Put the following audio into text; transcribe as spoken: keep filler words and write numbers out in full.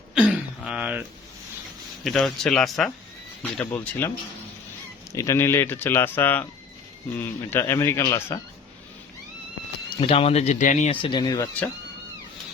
আর এটা হচ্ছে লাসা, যেটা বলছিলাম। এটা নিলে এটা হচ্ছে লাসা, এটা আমেরিকান লাসা। এটা আমাদের যে ড্যানি আছে, ড্যানির বাচ্চা।